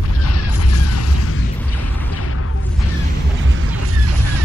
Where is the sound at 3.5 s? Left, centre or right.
Right.